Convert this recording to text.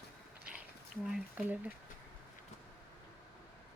White colour.